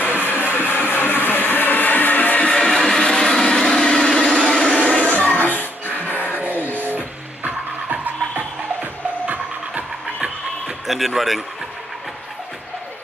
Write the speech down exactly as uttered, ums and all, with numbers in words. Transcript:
Indian wedding.